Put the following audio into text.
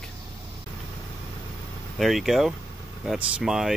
There you go. That's my